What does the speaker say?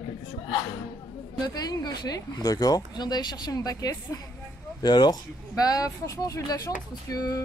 Quelques surprises quand même. Je m'appelle Aline Gaucher. D'accord. Je viens d'aller chercher mon bac S. Et alors? Bah franchement j'ai eu de la chance parce que